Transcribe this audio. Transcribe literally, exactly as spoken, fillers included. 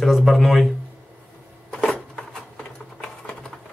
Разборной.